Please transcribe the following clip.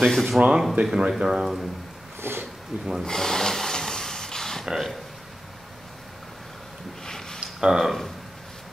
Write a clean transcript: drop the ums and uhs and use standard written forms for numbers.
Thinks it's wrong, they can write their own and we can let them play with that. All right.